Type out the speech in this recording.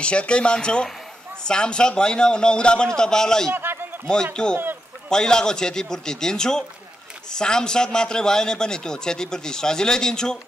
हैसियतकै मान्छे हो। सांसद भइन नहुँदा पनि तपाईँहरूलाई म त्यो पहिलाको क्षतिपूर्ति दिन्छु, सांसद मात्रै भए पनि त्यो क्षतिपूर्ति सजिलै दिन्छु।